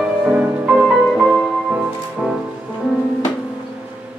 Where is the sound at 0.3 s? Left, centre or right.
Centre.